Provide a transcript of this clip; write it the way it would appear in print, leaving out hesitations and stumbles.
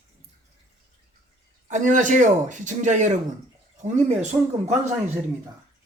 안녕하세요, 시청자 여러분. 홍림의 손금 관상해설입니다.